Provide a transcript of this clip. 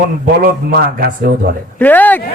বলদ মা গাছেও ধরে। ঠিক।